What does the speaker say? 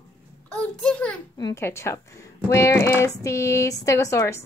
Oh, this one. Okay, chop. Where is the Stegosaurus?